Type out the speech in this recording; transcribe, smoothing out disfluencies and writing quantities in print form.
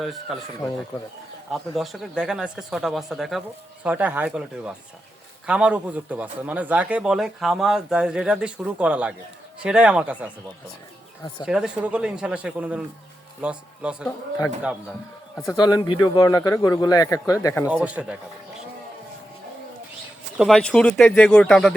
Collection করে থাকি। সংগ্রহ করেন। আপনি দর্শকের দেখেন, আজকে ছটা বাচ্চা দেখাবো, ছয়টা হাই কোয়ালিটির বাচ্চা, খামার উপযুক্ত বাচ্চা, মানে যাকে বলে খামার যেটা দিয়ে শুরু করা লাগে সেটাই আমার কাছে আছে বর্তমানে। সেটা দিয়ে শুরু করলে ইনশাল্লাহ সে কোনোদিন লস লস থাকবে। দাম থাকবে। আচ্ছা, চলেন ভিডিও বর্ণনা করে গরুগুলো এক এক করে দেখানোর চেষ্টা। অবশ্যই দেখাবো দর্শক। তো ভাই, শুরুতে যে গরুটা আমরা